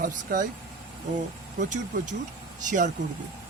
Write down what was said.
Subscribe ও প্রচুর প্রচুর share করবে।